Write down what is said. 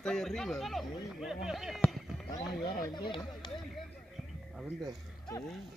Está ahí arriba. Sí, vamos a ayudar a vender, ¿eh? A vender. Sí.